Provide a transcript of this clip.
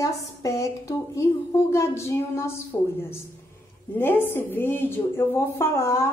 Aspecto enrugadinho nas folhas. Nesse vídeo eu vou falar.